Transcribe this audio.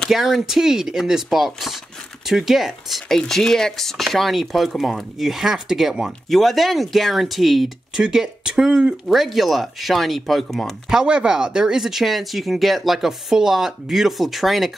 Guaranteed in this box to get a GX shiny Pokemon. You have to get one. You are then guaranteed to get two regular shiny Pokemon. However, there is a chance you can get like a full art beautiful trainer